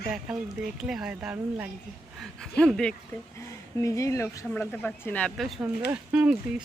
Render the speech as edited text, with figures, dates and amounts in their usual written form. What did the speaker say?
দেখলে হয়, দারুণ লাগছে দেখতে, নিজেই লোভ সামলাতে পারছি না, এত সুন্দর দৃশ্য।